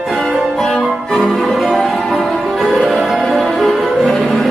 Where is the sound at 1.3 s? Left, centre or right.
Centre.